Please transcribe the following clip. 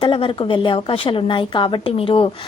వరకు వెళ్ళే అవకాశాలు ఉన్నాయి. కాబట్టి మీరు